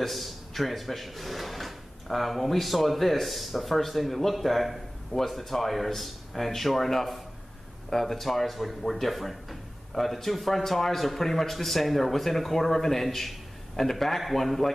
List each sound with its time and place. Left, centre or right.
0.0 s speech: centre